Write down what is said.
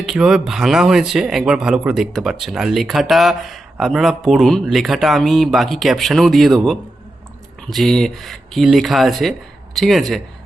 কীভাবে ভাঙা হয়েছে একবার ভালো করে দেখতে পাচ্ছেন। আর লেখাটা আপনারা পড়ুন, লেখাটা আমি বাকি ক্যাপশনেও দিয়ে দেবো যে কী লেখা আছে, ঠিক আছে।